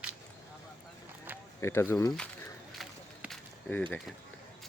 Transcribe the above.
এটা জমি, এই যে দেখেন।